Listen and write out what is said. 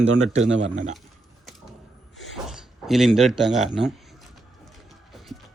എന്തുകൊണ്ട് ഇട്ടെന്ന് പറഞ്ഞുതരാം. ഈ ലിന്റൽ ഇട്ടാൻ കാരണം.